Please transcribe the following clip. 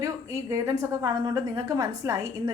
ഈ ഗൈഡൻസ് ഒക്കെ കാണുന്നതുകൊണ്ട് നിങ്ങൾക്ക് മനസ്സിലായി ഇന്ന്.